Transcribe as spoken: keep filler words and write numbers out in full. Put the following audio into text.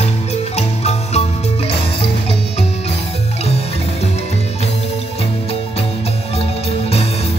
(no speech)